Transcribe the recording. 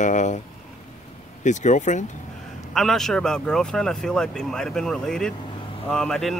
His girlfriend? I'm not sure about girlfriend. I feel like they might have been related. I didn't.